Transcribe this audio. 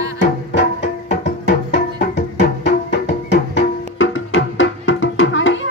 (no speech)